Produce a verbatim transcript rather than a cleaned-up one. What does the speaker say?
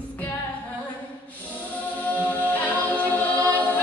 Sky.